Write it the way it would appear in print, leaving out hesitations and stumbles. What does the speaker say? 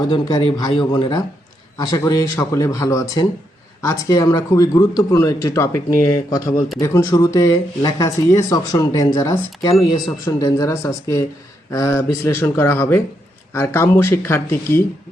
আবেদনকারী ভাই ও বোনেরা, আশা করি সকলে ভালো আছেন। আজকে আমরা খুবই গুরুত্বপূর্ণ একটি টপিক নিয়ে কথা বলতে। দেখুন, শুরুতে লেখা আছে yes option dangerous. কেন yes option dangerous আজকে বিশ্লেষণ করা হবে। আর কাম্য শিক্ষার্থী কি?